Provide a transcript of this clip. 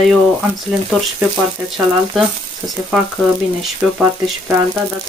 Eu am să le întorc și pe partea cealaltă, să se facă bine și pe o parte și pe alta, dar.